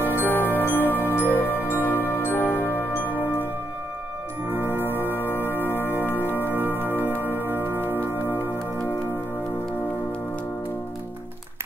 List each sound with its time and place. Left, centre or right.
0.0 s music: left
4.6 s music: left
7.5 s music: right
7.8 s music: left